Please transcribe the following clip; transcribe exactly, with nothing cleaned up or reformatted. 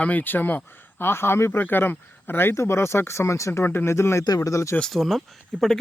హామీ ఇచ్చామో ఆ హామీ ప్రకారం రైతు భరోసాకు సంబంధించినటువంటి నిధులను అయితే విడుదల చేస్తూ ఉన్నాం. ఇప్పటికే.